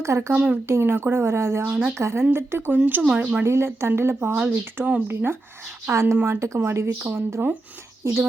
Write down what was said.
கறக்காமல் விட்டிங்கன்னா கூட வராது. ஆனால் கறந்துட்டு கொஞ்சம் மடியில் தண்டில் பால் விட்டுட்டோம் அப்படின்னா அந்த மாட்டுக்கு மடி வீக்கம் வந்துடும். இது.